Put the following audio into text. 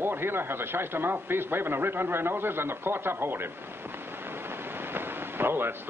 Ward Healer has a shyster mouthpiece waving a writ under our noses, and the courts uphold him. Well, that's